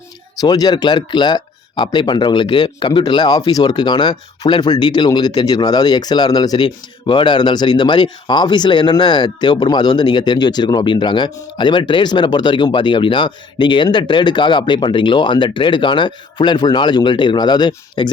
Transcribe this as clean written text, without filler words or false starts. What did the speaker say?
Soldier கிளர்க்கில் apply பண்ணுறவங்களுக்கு கம்ப்யூட்டரில் office ஒர்க்குக்கான full and full detail உங்களுக்கு தெரிஞ்சிருக்கணும். அதாவது எக்ஸலாக இருந்தாலும் சரி, வேர்டாக இருந்தாலும் சரி, இந்த மாதிரி ஆஃபீஸில் என்னென்ன தேவைப்படுமோ அது வந்து நீங்கள் தெரிஞ்சு வச்சிருக்கணும் அப்படின்றாங்க. அதே மாதிரி ட்ரேட்ஸ்மேனை பொறுத்த வரைக்கும் பார்த்தீங்க அப்படின்னா, நீங்கள் எந்த ட்ரேடுக்காக அப்ளை பண்ணுறீங்களோ அந்த ட்ரேடுக்கான full and full knowledge உங்கள்கிட்ட இருக்கணும். அதாவது.